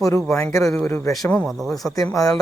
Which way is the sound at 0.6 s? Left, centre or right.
Centre.